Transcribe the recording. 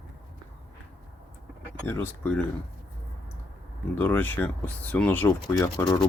І розпилюю. До речі, ось цю ножовку я переробив.